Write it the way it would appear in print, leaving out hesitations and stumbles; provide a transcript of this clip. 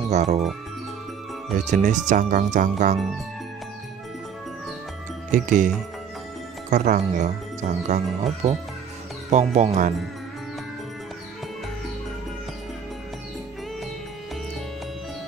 Karo ya jenis cangkang-cangkang iki kerang ya, cangkang apa pong-pongan.